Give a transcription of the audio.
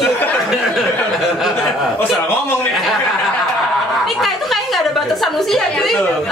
Oh, salah ngomong nih. Nikah itu kayaknya nggak ada batasan usia, cuy.